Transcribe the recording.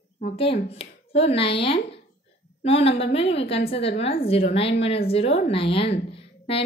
Okay, so 9, no number means we consider that one as 0. 9 minus 0, 9. 9.